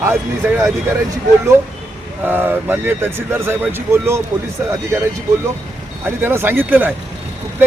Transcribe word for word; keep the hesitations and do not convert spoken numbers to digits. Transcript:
आज मी सगळ्या अधिकाऱ्यांशी बोललो, अ, माननीय तहसीलदार साहेबांशी बोललो, पोलीस अधिकाऱ्यांशी बोललो आणि त्यांना सांगितलेलं आहे कुठल्या.